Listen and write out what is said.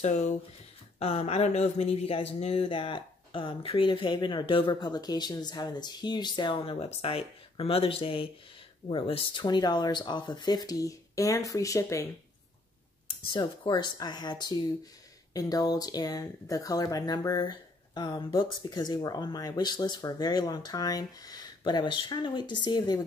So I don't know if many of you guys knew that Creative Haven or Dover Publications is having this huge sale on their website for Mother's Day, where it was $20 off of 50 and free shipping. So of course I had to indulge in the color by number books because they were on my wish list for a very long time, but I was trying to wait to see if they would